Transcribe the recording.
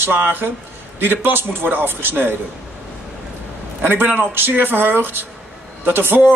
Slagen die de pas moet worden afgesneden. En ik ben dan ook zeer verheugd dat de